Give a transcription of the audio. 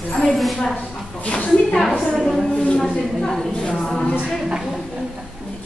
May breakfast. May tao talagang.